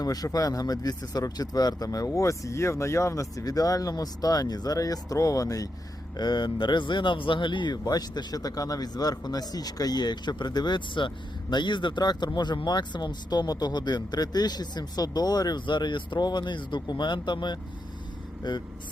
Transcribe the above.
Шифенгами 244. Ось є в наявності в ідеальному стані, зареєстрований. Резина взагалі, бачите, ще така навіть зверху насічка є. Якщо придивитися, наїздив трактор може максимум 100 мотогодин. 3700 доларів, зареєстрований з документами.